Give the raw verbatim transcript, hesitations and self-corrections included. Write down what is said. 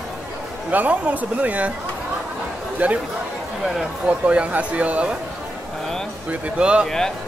Nggak ngomong sebenarnya. Jadi Gimana? Foto yang hasil apa? Hah? Tweet itu Ya.